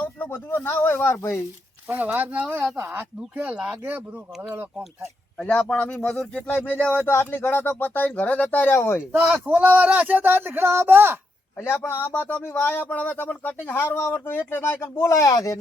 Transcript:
એટલું બધું તો ના હોય વાર ભાઈ. પણ વાર ના હોય, આ તો હાથ દુખે લાગે, બધું હળવે હળવે કોમ થાય. એટલે પણ અમે મજૂર કેટલાય મેલ્યા હોય તો આટલી ઘડા તો પતાવીને ઘરે જતા રહ્યા હોય. તો આ સોલાવાળા છે તો આટલી ઘણા આબા. એટલે પણ આંબા તો અમે વાયા, પણ હવે તમને કટિંગ હારું આવડતું એટલે ના બોલાયા છે.